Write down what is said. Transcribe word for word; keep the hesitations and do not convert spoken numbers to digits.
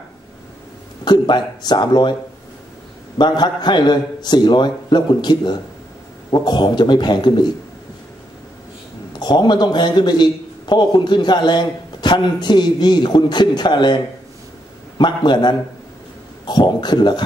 ขึ้นไปสามร้อย บางพรรคให้เลยสี่ร้อยแล้วคุณคิดเหรอ ว่าของจะไม่แพงขึ้นไปอีก ของมันต้องแพงขึ้นไปอีกเพราะว่าคุณขึ้นค่าแรงทันทีที่คุณขึ้นค่าแรง มักเมื่อนั้น ของขึ้นราคา